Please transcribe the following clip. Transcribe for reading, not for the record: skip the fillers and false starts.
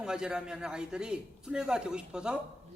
과제라면 아이들이 술래가 되고 싶어서.